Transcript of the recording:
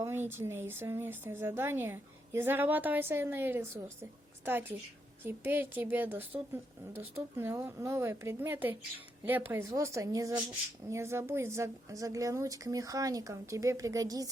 Дополнительные и совместные задания и зарабатывай ценные ресурсы. Кстати, теперь тебе доступны новые предметы для производства. Не забудь заглянуть к механикам, тебе пригодится.